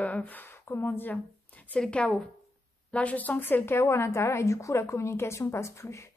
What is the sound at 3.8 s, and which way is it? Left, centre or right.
A woman's voice, left.